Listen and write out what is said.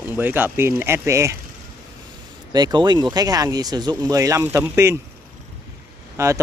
Với cả pin SVE. Về cấu hình của khách hàng thì sử dụng 15 tấm pin.